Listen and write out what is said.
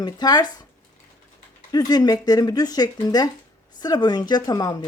Ters, düz ilmeklerimi düz şeklinde sıra boyunca tamamlıyorum.